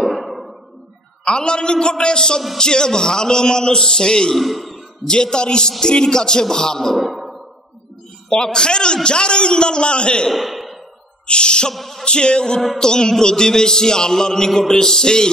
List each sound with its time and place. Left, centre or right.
0.0 s a sound: centre
1.2 s a man's voice: left
4.4 s a man's voice: centre
5.0 s a man's voice: centre
8.3 s a man's voice: centre
10.3 s sigh: centre
11.2 s a man's voice: left
11.7 s a sound: centre
12.0 s a man's voice: left